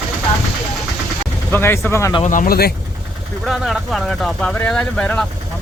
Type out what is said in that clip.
ഇപ്പം ഗൈസ്, അപ്പം കണ്ടോ, അപ്പം നമ്മളിതേ ഇവിടെ വന്ന് കിടക്കുവാണ് കേട്ടോ. അപ്പൊ അവരേതായാലും വരണം.